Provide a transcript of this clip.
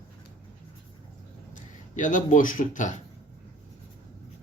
Ya da boşlukta.